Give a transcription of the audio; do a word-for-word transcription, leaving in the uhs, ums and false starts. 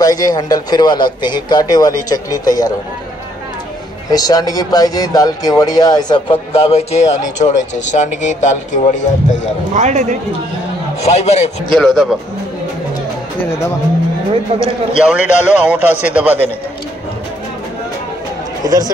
पाहिजे, हंडल फिरवा लागते. ही काटेवाली चकली तैयार होणार. हे सांडगी पाहिजे, दाल की वडिया, ऐसा फक्त दाबायचे आणि छोडायचे. सांडगी, दाल की वडिया तयार होणार. हार्ड आहे ते. फाइबर है. ये लो, दबा. ये दबा रोहित वगैरे करो. या उंगली डालो, अंगूठा से दबा देने का इधर से.